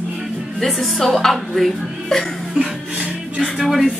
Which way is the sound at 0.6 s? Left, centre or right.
Centre.